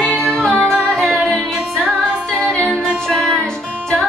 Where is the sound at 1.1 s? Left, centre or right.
Centre.